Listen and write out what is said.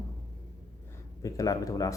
বিকেল আরবিতে বলে।